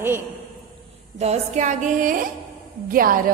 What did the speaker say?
है। 10 के आगे है 11।